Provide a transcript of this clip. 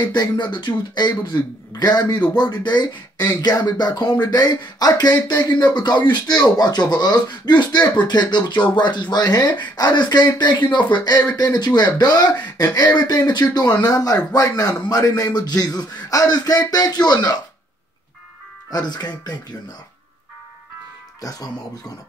Thank you enough that you was able to guide me to work today and guide me back home today. I can't thank you enough because you still watch over us. You still protect us with your righteous right hand. I just can't thank you enough for everything that you have done and everything that you're doing in our life right now in the mighty name of Jesus. I just can't thank you enough. I just can't thank you enough. That's why I'm always going to